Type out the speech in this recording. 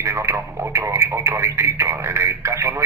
Tienen otros distritos. En el caso nuestro,